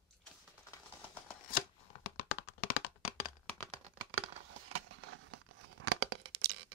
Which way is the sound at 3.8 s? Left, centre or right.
Right.